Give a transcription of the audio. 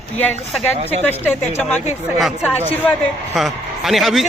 या सगळ्यांचे कष्ट आहे, त्याच्या मागे सगळ्यांचा आशीर्वाद आहे. हां, आणि हा.